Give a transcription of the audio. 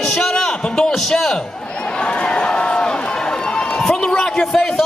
Shut up! I'm doing a show. From the Rock Your Face.